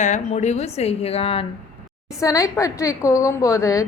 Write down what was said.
முடிவு செய்கிறான். கிஷனை பற்றி கூறும்போது.